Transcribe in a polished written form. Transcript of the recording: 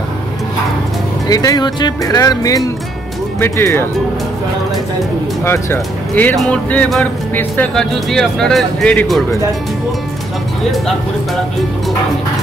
এটাই হচ্ছে প্যাড়ার main material. আচ্ছা, এর মধ্যে এবার পেস্তা কাজু দিয়ে আপনারা রেডি করবেন। সব দিয়ে তারপরে প্যাড়া তৈরি করবো ওখানে।